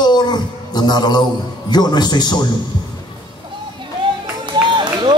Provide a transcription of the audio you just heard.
I'm not alone. Yo no estoy solo.